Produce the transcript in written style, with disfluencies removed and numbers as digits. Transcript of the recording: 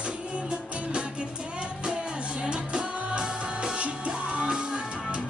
She looking like a dead fish in a car. She don't.